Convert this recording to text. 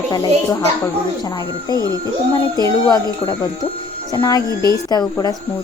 ಎಲ್ಲ ಇದ್ದರೂ ಹಾಕ್ಕೊಳ್ಬೋದು, ಚೆನ್ನಾಗಿರುತ್ತೆ. ಈ ರೀತಿ ತುಂಬಾ ತೆಳುವಾಗಿ ಕೂಡ ಬಂತು, ಚೆನ್ನಾಗಿ ಬೇಯಿಸಿದಾಗ ಕೂಡ ಸ್ಮೂತ್.